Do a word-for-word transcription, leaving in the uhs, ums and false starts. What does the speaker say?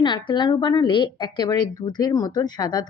নারকেল নাড়ু বানালে একেবারে দুধের মতন সাদা।